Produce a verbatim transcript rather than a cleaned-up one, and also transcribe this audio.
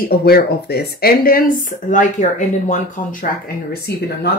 Aware of this. Endings, like you're ending one contract and receiving another.